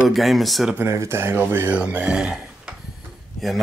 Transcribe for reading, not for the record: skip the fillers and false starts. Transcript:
Little gaming setup and everything over here, man. You know.